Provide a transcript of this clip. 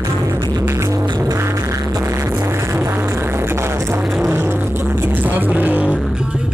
Saa bere.